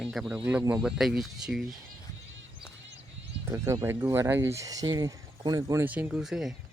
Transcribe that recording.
કેમ કે આપણે વ્લોગમાં બતાવી જ છીએ. તો જો ભાઈ, ગુવાર આવી છે, કુણી કુણી શીંગું છે.